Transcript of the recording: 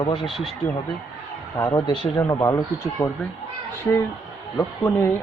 ভালোবাসা সৃষ্টি হবে, তারও দেশের জন্য ভালো কিছু করবে, সেই লক্ষ্য নিয়ে।